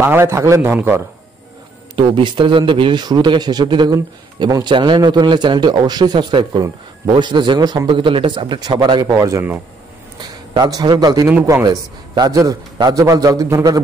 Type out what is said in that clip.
বাংলায় থাকলেন ধনখড়। তো বিস্তারিত জানতে ভিডিওটি শুরু থেকে শেষ অবধি দেখুন এবং চ্যানেলে নতুন হলে চ্যানেলটি অবশ্যই সাবস্ক্রাইব করুন ভবিষ্যতে যে কোনো সম্পর্কিত লেটেস্ট আপডেট সবার আগে পাওয়ার জন্য। রাজ্য শাসক দল তৃণমূল কংগ্রেস রাজ্যের রাজ্যপাল জগদীপ ধনখড়ের।